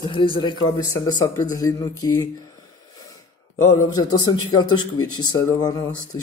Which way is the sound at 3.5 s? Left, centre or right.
Left.